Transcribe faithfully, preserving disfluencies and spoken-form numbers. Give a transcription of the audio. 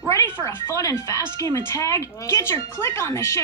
Ready for a fun and fast game of tag? Get your click on the shake.